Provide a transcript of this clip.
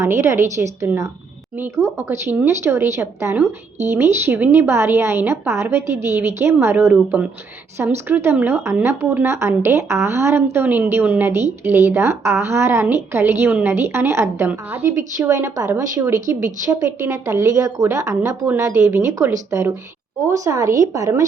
అని రెడీ చేస్తున్నా. మీకు ఒక చిన్న స్టోరీ చెప్తాను. ఈమె శివుని భార్య అయిన పార్వతీదేవికే మరో రూపం. సంస్కృతంలో అన్నపూర్ణ అంటే ఆహారంతో నిండి ఉన్నది లేదా ఆహారాన్ని కలిగి ఉన్నది అని అర్థం. ఆది భిక్షువైన పరమశివుడికి భిక్ష పెట్టిన తల్లిగా కూడా అన్నపూర్ణాదేవిని కొలుస్తారు. ఓసారి.